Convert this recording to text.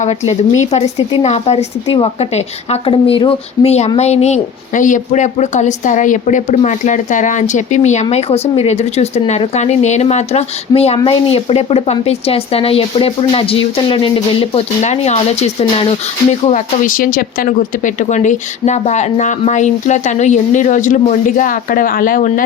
కావట్లేదు. మీ పరిస్థితి నా పరిస్థితి ఒక్కటే. అక్కడ మీరు మీ అమ్మాయిని ఎప్పుడెప్పుడు కలుస్తారా, ఎప్పుడెప్పుడు మాట్లాడతారా అని చెప్పి మీ అమ్మాయి కోసం మీరు ఎదురు చూస్తున్నారు. కానీ నేను మాత్రం మీ అమ్మాయిని ఎప్పుడెప్పుడు పంపించేస్తానా, ఎప్పుడెప్పుడు నా జీవితంలో నుండి వెళ్ళిపోతుందా అని ఆలోచిస్తున్నాను. మీకు ఒక్క విషయం చెప్తాను, గుర్తుపెట్టుకోండి. మా ఇంట్లో తను ఎన్ని రోజులు మొండిగా అక్కడ అలా ఉన్నా.